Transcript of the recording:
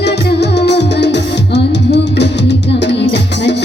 অন্ধ পথিক আমি দেখার।